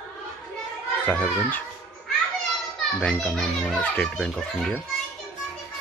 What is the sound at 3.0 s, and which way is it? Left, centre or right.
Speech, centre.